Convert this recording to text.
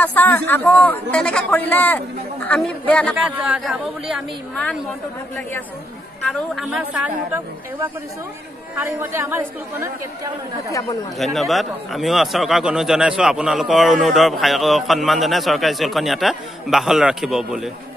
Sir, আকৌ তেনেকে কৰিলে আমি বেয়া নাপাওঁ। যাব বুলি আমি ইমান মনটো দুখ লাগি আছো আৰু আমাৰ ছাৰ সিহঁতক এৱা কৰিছো আৰু সিহঁতে আমাৰ স্কুলখনত কেতিয়াও পঠিয়াব নোৱাৰে। ধন্যবাদ। আমিও চৰকাৰক অনুৰোধ জনাইছো, আপোনালোকৰ অনুৰোধৰ সন্মান জনাই চৰকাৰী স্কুলখন ইয়াতে বাহাল ৰাখিব বুলি।